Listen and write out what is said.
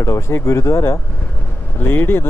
കേട്ടോ. പക്ഷേ ഈ ഗുരുദ്വാര ലീഡ് ചെയ്യുന്നത്.